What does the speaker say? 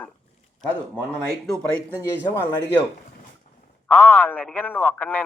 కాదు, మొన్న నైట్ నువ్వు ప్రయత్నం చేసావు, వాళ్ళని అడిగావు. వాళ్ళని అడిగానండి ఒక్కడనే.